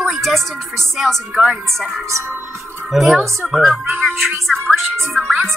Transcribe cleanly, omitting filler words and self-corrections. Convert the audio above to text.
Destined for sales in garden centers. They also grow bigger trees and bushes for landscaping.